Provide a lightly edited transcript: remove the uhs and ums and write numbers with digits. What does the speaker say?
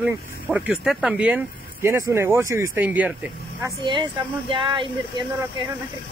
Porque usted también tiene su negocio y usted invierte. Así es, estamos ya invirtiendo lo que es una.